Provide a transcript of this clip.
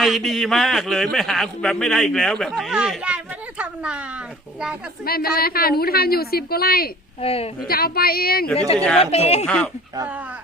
ดีมากเลยไม่หาแบบไม่ได้อีกแล้วแบบนี้ ยายไม่ได้ทำนา ยายก็ซื้อ ไม่เป็นไรค่ะ หนูทำอยู่10กว่าไร่ เออ หนูจะเอาไปเอง เดี๋ยวพิทยาส่งข้าว เอ่อ